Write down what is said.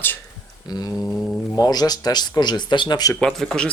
Możesz też skorzystać na przykład wykorzystać